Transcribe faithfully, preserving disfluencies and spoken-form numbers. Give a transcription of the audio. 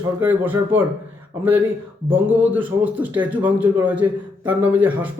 সরকারে বসার পর আমরা জানি বঙ্গবন্ধুর সমস্ত স্ট্যাচু ভাঙচুর করা হয়েছে, তার নামে যে হাসপাতাল।